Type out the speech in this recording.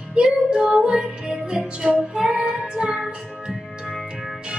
You go ahead, let your head down.